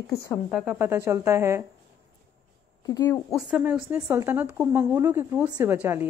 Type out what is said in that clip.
क्षमता का पता चलता है, क्योंकि उस समय उसने सल्तनत को मंगोलों के क्रोध से बचा लिया।